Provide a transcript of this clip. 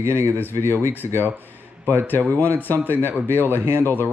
Beginning of this video weeks ago, but we wanted something that would be able to handle the